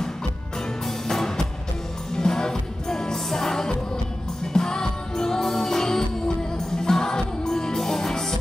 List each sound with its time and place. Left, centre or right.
0.8 s music: centre